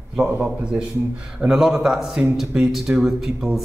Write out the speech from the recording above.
A lot of opposition, and a lot of that seemed to be to do with people's